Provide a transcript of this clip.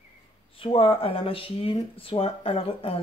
Soit à la machine, soit à la